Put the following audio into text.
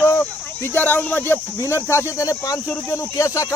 બીજા રાઉન્ડમાં જે વિનર થશે તેને 500 રૂપિયાનું કેશ આ.